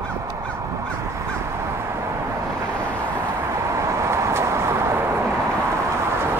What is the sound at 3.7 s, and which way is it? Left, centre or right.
Vehicle, right.